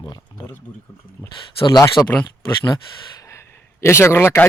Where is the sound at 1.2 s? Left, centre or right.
Left.